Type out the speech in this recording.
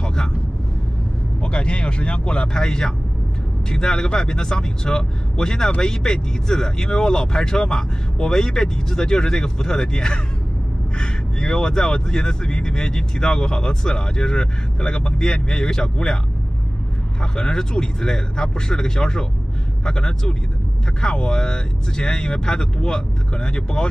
好看。我改天有时间过来拍一下。停在那个外边的商品车，我现在唯一被抵制的，因为我老拍车嘛，我唯一被抵制的就是这个福特的店。因为我在我之前的视频里面已经提到过好多次了，就是在那个门店里面有个小姑娘，她可能是助理之类的，她不是那个销售，她可能助理的。她看我之前因为拍的多，她可能就不高。